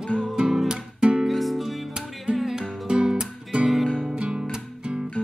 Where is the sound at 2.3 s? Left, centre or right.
Right.